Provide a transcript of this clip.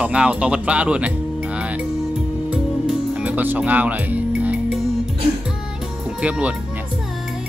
Sò ngao to vật vã luôn này. Đấy. Mấy con sò ngao này. Đấy. Khủng khiếp luôn nha.